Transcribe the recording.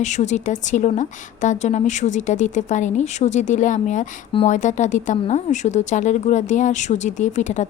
সুজিটা ছিল না, তার জন্য আমি সুজিটা দিতে পারিনি। সুজি দিলে আমি আর ময়দাটা দিতাম না, শুধু চালের গুঁড়া দিয়ে আর সুজি দিয়ে পিঠাটা।